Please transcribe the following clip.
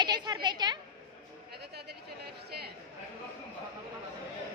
এটাই ছাড়বে এটা। এত তাড়াতাড়ি চলে আসছে।